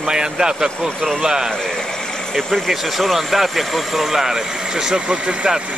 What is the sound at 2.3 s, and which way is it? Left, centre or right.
Speech, centre.